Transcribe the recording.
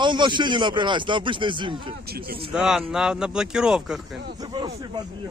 А он вообще не напрягается, на обычной зимке. Да, на блокировках він.